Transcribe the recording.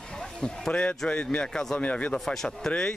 Um prédio aí de Minha Casa Minha Vida, faixa 3.